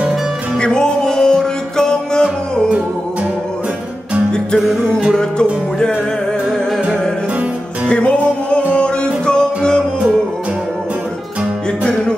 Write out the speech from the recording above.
Rimou amor com amor e ternura com mulher. Rimou amor com amor e ternura.